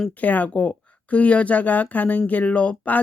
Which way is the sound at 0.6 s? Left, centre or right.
Left.